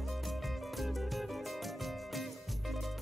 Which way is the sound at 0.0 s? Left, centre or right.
Centre.